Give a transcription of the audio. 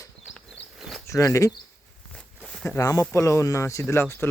చూడండి, రామప్పలో ఉన్న శిథిలావస్థలో.